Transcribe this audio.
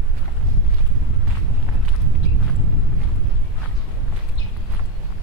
(no speech)